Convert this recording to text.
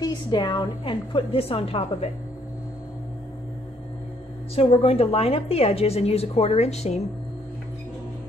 Piece down and put this on top of it. So we're going to line up the edges and use a 1/4 inch seam.